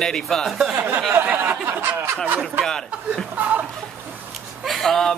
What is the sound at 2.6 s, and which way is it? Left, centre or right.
Speech, centre.